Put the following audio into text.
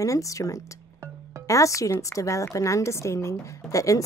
An instrument. Our students develop an understanding that